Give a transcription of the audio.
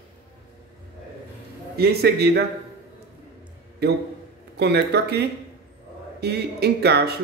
E em seguida eu conecto aqui e encaixo.